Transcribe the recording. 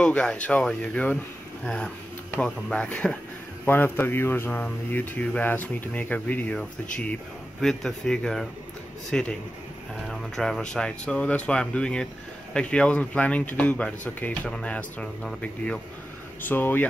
Hello guys, how are you? Good? Welcome back. One of the viewers on YouTube asked me to make a video of the Jeep with the figure sitting on the driver's side, so that's why I'm doing it. Actually, I wasn't planning to do, but it's okay if someone asked, not a big deal. So yeah,